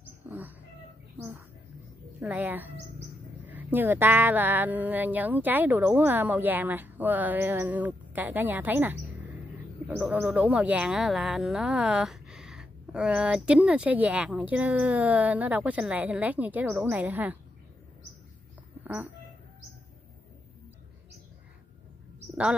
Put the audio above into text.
Lè như người ta là những trái đu đủ màu vàng nè, cả nhà thấy nè, đu đủ màu vàng là nó chín nó sẽ vàng chứ nó đâu có xanh lè xanh lét như trái đu đủ này đâu ha. Đó.